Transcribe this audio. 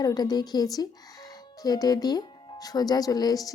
ওইটা দিয়ে খেয়েছি। খেয়ে টেয়ে দিয়ে সোজা চলে এসেছি।